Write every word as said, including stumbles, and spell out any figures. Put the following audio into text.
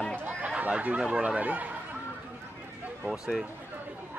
Lajunya bola tadi. Pose.